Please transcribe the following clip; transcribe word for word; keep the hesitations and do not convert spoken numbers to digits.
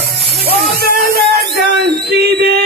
ओ मेरे।